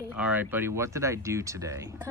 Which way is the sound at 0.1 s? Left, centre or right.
Centre.